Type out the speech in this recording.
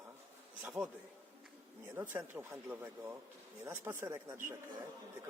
Zawody. Nie do centrum handlowego, nie na spacerek nad rzekę, tylko